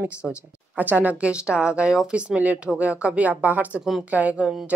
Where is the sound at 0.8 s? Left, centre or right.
Right.